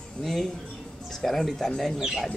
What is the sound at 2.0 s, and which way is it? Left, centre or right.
Speech, centre.